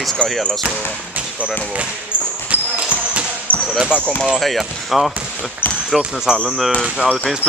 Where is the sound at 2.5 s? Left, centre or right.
Right.